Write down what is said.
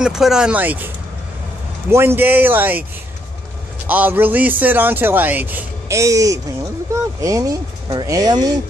To put on like one day, like I'll release it onto like wait, what's it called? A&E or AME?